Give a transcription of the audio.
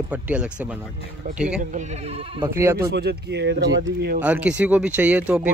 पट्टी अलग से बना, ठीक है। बकरियां तो सोजत की है, हैदराबादी भी है। अगर किसी को भी चाहिए तो।